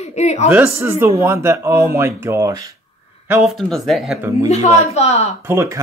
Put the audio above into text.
This is the one that, oh my gosh. How often does that happen when you like pull a card?